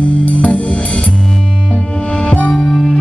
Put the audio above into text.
(no speech)